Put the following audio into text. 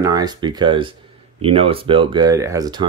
Nice because you know it's built good. It has a ton